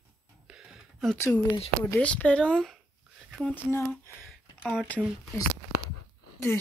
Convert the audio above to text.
L2 is for this pedal, if you want to know. R2 is this.